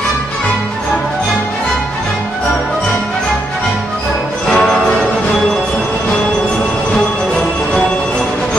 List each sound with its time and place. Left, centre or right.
4.5 s music: centre